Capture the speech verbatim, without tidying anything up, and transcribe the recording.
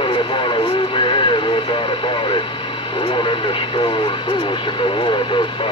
One in the store, deuce in the water.